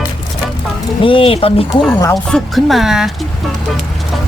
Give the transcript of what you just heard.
นี่ตอนนี้กุ้งของเราสุกขึ้นมา